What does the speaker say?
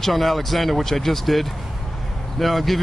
On Alexander, which I just did. Now I'll give you